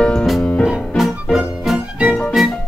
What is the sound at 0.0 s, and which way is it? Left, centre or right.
Music, centre.